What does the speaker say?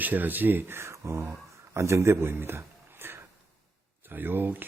주셔야지 안정돼 보입니다. 자, 요.